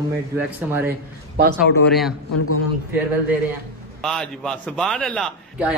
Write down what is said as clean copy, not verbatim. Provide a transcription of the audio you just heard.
जो एक्स हमारे pass out हो रहे हैं उनको हम फेयरवेल दे रहे हैं। वाह जी वाह, सुभान अल्लाह। क्या।